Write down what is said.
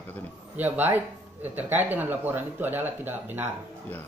Ya baik, terkait dengan laporan itu adalah tidak benar. Ya.